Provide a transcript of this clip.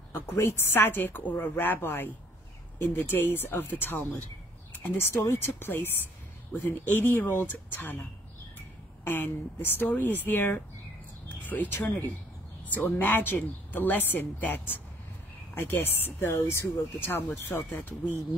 A great tzaddik or a rabbi in the days of the Talmud. And the story took place with an 80-year-old Tanna. And the story is there for eternity. So imagine the lesson that I guess those who wrote the Talmud felt that we